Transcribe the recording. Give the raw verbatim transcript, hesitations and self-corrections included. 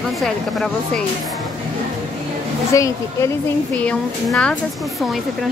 Evangélica para vocês. Gente, eles enviam nas excursões e